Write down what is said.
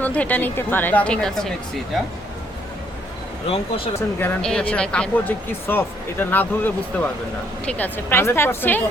মধ্যে এটা নিতে পারেন, ঠিক আছে। এটা রং কষার গ্যারান্টি আছে। কাপড় যে কি সফট, এটা না ধরলে বুঝতে পারবেন না। ঠিক আছে, প্রাইস থাকছে।